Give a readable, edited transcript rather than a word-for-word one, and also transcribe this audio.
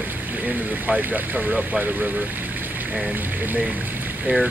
The end of the pipe got covered up by the river, and it made air